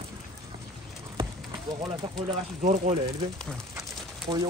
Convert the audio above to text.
Xudo xohlasa qo'ylar vashi zo'r qo'ylar, Elbek. Qo'yga.